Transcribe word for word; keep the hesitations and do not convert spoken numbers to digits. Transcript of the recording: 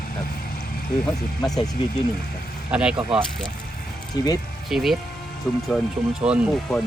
ครับ คือเขาสิมาใช้ชีวิตอยู่นี่ครับ อะไรก็พอเดี๋ยว ชีวิต ชีวิต ชุมชน ชุมชน ผู้คน